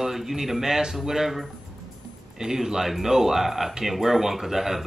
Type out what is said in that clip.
You need a mask or whatever? And he was like, no, I can't wear one because I have